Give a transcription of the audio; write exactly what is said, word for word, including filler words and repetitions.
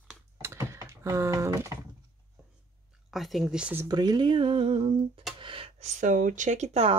Um, I think this is brilliant. So check it out.